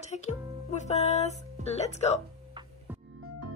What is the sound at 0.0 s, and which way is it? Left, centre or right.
Speech, left.